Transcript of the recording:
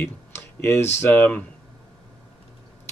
Is